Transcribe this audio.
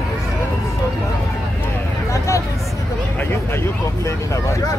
Are you complaining about the